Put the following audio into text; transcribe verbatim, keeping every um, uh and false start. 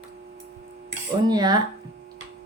Unya.